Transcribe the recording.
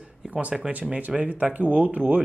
e, consequentemente, vai evitar que o outro olho